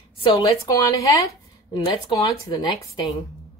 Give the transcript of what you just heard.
So let's go on ahead and let's go on to the next thing.